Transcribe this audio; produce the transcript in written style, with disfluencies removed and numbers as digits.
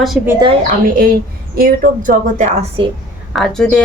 বিদায় আমি এই ইউটিউব জগতে আসি। আর যদি